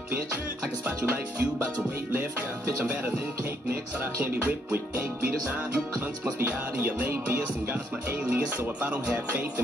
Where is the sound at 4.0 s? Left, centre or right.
Right.